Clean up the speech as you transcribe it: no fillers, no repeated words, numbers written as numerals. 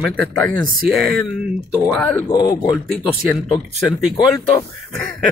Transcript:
Están en ciento algo, cortito, ciento, centicorto.